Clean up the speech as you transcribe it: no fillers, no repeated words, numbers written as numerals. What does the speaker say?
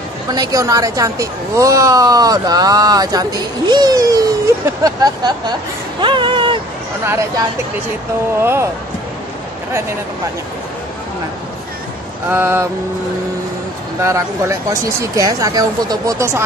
Meniki ono arek cantik. Wow, lah cantik. Ih. Ono arek cantik di situ. Keren ini tempatnya. Nah. Sebentar aku golek posisi, guys, akeh wong foto-foto soal.